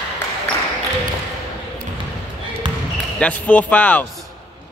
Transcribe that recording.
That's 4 fouls.